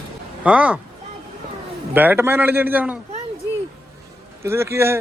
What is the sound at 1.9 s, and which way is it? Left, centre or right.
Speech, centre.